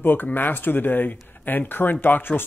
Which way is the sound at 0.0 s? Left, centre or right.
Left.